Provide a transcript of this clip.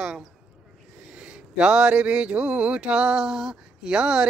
प्यार भी झूठा यार।